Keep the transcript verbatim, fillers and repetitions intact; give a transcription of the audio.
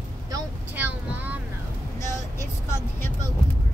Don't tell Mom, though. No, it's called Hippo Pooper.